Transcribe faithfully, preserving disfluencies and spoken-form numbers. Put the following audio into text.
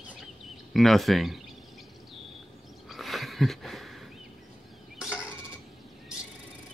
Nothing.